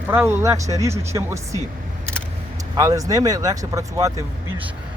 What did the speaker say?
Правило, легше ріжуть, чим ось ці. Але з ними легше працювати в більш.